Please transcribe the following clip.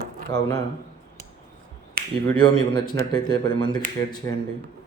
కావున ఈ వీడియో మీకు నచ్చినట్టయితే 10 మందికి షేర్ చేయండి.